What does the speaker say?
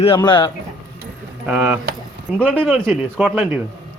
ഇത് നമ്മളെ ഇംഗ്ലണ്ടിൽ നിന്ന് മേടിച്ചില്ലേ, സ്കോട്ട്ലൻഡിൽ നിന്ന്.